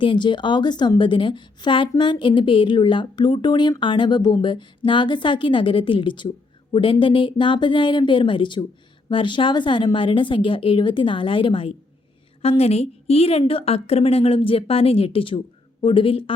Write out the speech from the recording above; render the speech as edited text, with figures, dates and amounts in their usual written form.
5 August 9-ന് Fat Man എന്നു പേരിലുള്ള plutonium ആണവ ബോംബ് നാഗസാക്കി നഗരത്തിലിടിച്ചു. ഉടൻ തന്നെ 40,000 പേർ മരിച്ചു. വർഷാവസാനം മരണസംഖ്യ 74,000 ആയി. അങ്ങനെ ഈ രണ്ടു ആക്രമണങ്ങളും ജപ്പാനെ ഞെട്ടിച്ചു. ഒടുവിൽ.